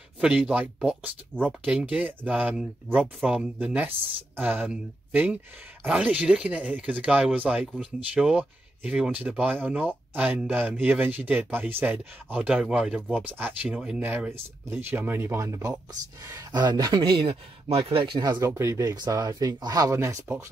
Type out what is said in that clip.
Fully like boxed Rob Game Gear, Rob from the NES thing. And I was literally looking at it because the guy was like, wasn't sure if he wanted to buy it or not. And he eventually did, but he said, oh, don't worry, the Rob's actually not in there. It's literally, I'm only buying the box. And I mean, my collection has got pretty big, so I think I have a NES box.